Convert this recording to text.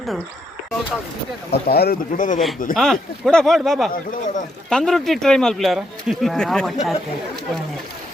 ತಾರದು ಕುಡದ ಬರ್ತದೆ. ಹಾ, ಕೂಡ ಪಾಡು ಬಾಬಾ. ತಂದರೊಟ್ಟಿ ಟ್ರೈ ಮಲ್ಪ್ಲಾರ. ಒಟ್ಟಾತೆ.